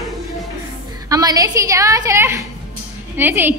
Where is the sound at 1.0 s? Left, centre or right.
Centre.